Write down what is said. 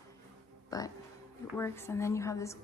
But it works. And then you have this